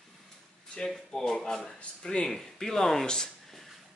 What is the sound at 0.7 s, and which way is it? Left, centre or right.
Speech, centre.